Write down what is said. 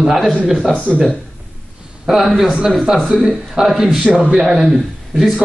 علاش النبي اختار السودان؟ راه النبي صلى الله عليه وسلم اختار السودان، راه كيمشيه ربي العالمين.